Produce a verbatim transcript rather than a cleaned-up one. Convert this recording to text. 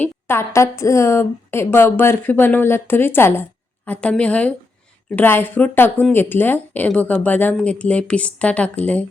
ताटात ब बर्फी बनवलात तरी चालेल. आता मी हय ड्रायफ्रूट टाकून घेतले. हे बघा, बदाम घेतले, पिस्ता टाकले.